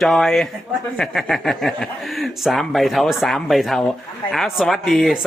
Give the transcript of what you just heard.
จอย สามใบเทา สามใบเทา เอา สวัสดี